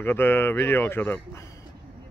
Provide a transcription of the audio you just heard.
Kuhtuh video sruhtuh.